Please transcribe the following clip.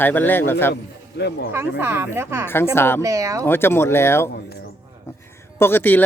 ายวันแรกเหรอครับ เริ่มออก ครั้งสามแล้วค่ะ ครั้งสาม จะหมดแล้ว อ๋อจะหมดแล้ว หมดแล้ว ปกติ